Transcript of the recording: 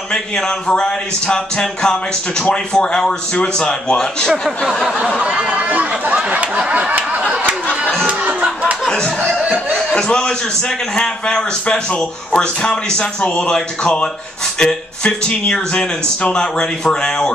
Making it on Variety's Top 10 Comics to 24-hour Suicide Watch. As well as your second half-hour special, or as Comedy Central would like to call it, 15 years in and still not ready for an hour.